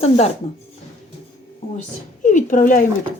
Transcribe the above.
Стандартно. Ось. І відправляємо.